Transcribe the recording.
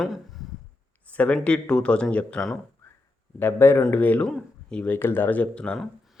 72,000 చెప్తున్నాను. 72,000 ఈ వెహికల్ ధర చెప్తున్నాను.